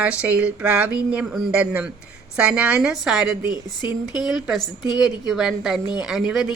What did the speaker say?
ഭാഷയിൽ പ്രാവീണ്യം ഉണ്ടെന്നും സനാന സാരഥി സിന്ധിയിൽ പ്രസിദ്ധീകരിക്കുവാൻ തന്നെ.